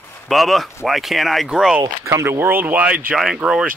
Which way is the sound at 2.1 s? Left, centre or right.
Right.